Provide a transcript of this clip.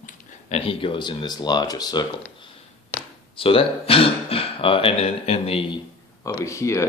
And he goes in this larger circle. So that, and in the over here.